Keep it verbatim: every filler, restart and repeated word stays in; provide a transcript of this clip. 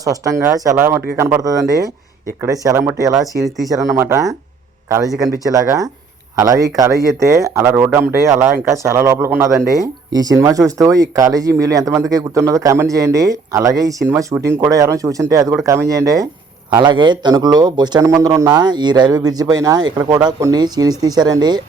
స్పష్టంగా చాలా మట్టుకు కనపడుతుందండి. ఇక్కడే చాలా మట్టి ఎలా సీన్స్ తీశారన్నమాట, కాలేజీ కనిపించేలాగా. అలాగే ఈ కాలేజీ అయితే అలా రోడ్డు అమ్మటి అలా ఇంకా చాలా లోపలికి ఉన్నదండి. ఈ సినిమా చూస్తూ ఈ కాలేజీ మీలో ఎంతమందికి గుర్తున్నదో కామెంట్ చేయండి. అలాగే ఈ సినిమా షూటింగ్ కూడా ఎవరైనా చూసింటే అది కూడా కామెంట్ చేయండి. అలాగే తణుకులో బస్ స్టాండ్ ముందర ఉన్న ఈ రైల్వే బ్రిడ్జి పైన ఇక్కడ కూడా కొన్ని సీన్స్ తీశారండి.